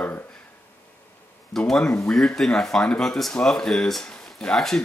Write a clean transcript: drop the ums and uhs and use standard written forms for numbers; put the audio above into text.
The one weird thing I find about this glove is it actually